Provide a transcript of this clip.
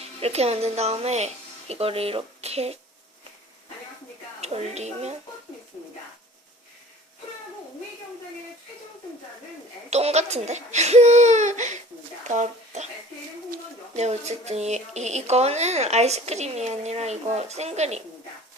이렇게 만든 다음에 이거를 이렇게 돌리면 똥 같은데? 더럽다. 네, 어쨌든 이거는 아이스크림이 아니라 이거 생크림.